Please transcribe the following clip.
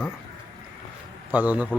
അപ്പോൾ അതൊന്ന് ഫുൾ.